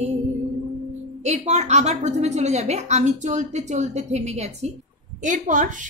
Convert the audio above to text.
এরপর আবার প্রথমে চলে যাবে আমি চলতে চলতে থেমে গেছি। এরপর।